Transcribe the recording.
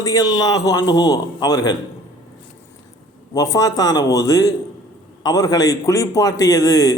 ரலியல்லாஹு அன்ஹு அவர்கள் வஃபாத்தான போது அவர்களை குளிப்பாட்டியது.